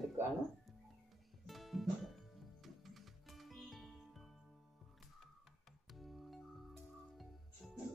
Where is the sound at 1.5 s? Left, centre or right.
Centre.